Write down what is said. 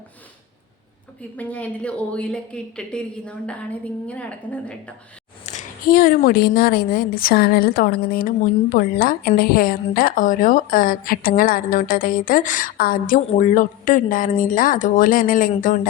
അപ്പോൾ ഇപ്പം ഞാൻ ഇതിൽ ഓയിലൊക്കെ ഇട്ടിട്ടിരിക്കുന്നതുകൊണ്ടാണ് ഇതിങ്ങനെ നടക്കുന്നത് കേട്ടോ. ഈ ഒരു മുടിയെന്ന് പറയുന്നത് എന്റെ ചാനൽ തുടങ്ങുന്നതിന് മുൻപുള്ള എന്റെ ഹെയറിന്റെ ഓരോ ഘട്ടങ്ങളായിരുന്നു കേട്ടോ. അതായത് ആദ്യം ഉള്ളൊട്ടും ഉണ്ടായിരുന്നില്ല, അതുപോലെ തന്നെ ലെങ്തും.